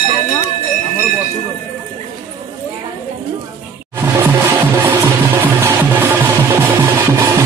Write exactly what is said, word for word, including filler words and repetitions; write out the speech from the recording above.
(no speech)